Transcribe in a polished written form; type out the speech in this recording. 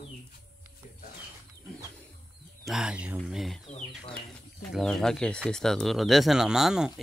Ay, Dios mío. La verdad que sí está duro. Desen la mano.